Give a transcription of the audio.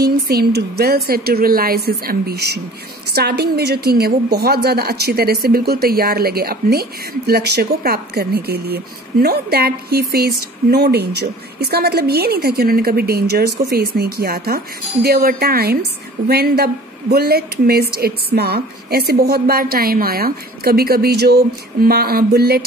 King seemed well set to realize his ambition. Starting में जो king है वो बहुत ज्यादा अच्छी तरह से बिल्कुल तैयार लगे अपने लक्ष्य को प्राप्त करने के लिए। Not that he faced no danger, इसका मतलब ये नहीं था कि उन्होंने कभी डेंजर्स को फेस नहीं किया था। There were times when the bullet missed its mark, ऐसे बहुत बार टाइम आया, कभी कभी जो बुलेट।